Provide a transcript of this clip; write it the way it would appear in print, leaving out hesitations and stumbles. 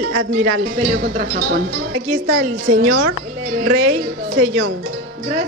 Admiral. Peleó contra Japón. Aquí está el señor Rey Sejong.